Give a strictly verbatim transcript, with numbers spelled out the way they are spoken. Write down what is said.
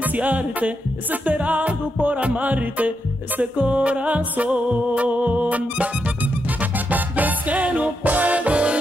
Acariciarte, desesperado por amarte, este corazón. Y es que no puedo.